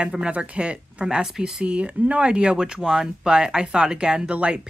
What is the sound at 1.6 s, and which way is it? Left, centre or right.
Speech, right.